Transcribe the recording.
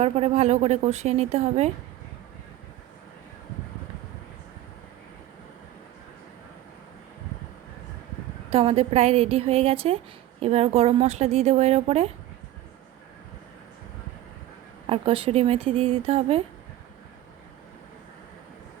তারপরে ভালো করে কষিয়ে নিতে হবে। তো আমাদের প্রায় রেডি হয়ে গেছে। এবার গরম মশলা দিয়ে দেবো এর ওপরে, আর কসুরি মেথি দিয়ে দিতে হবে।